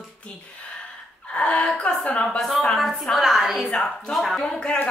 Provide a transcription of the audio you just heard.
Costano abbastanza. Sono particolari. Esatto. Diciamo. Comunque raga,